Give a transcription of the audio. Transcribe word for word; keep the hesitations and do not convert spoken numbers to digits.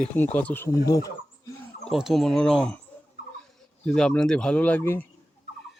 দেখুন কত সুন্দর, কত মনোরম। যদি আপনাদের ভালো লাগে।